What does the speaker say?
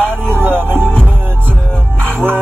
Loving good to.